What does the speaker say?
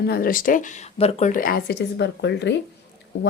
ಅಷ್ಟೇ ಬರ್ಕೊಳ್ರಿ, as it is ಬರ್ಕೊಳ್ರಿ.